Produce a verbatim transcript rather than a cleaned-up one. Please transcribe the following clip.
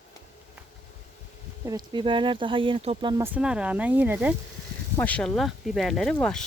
Evet, biberler daha yeni toplanmasına rağmen yine de maşallah biberleri var.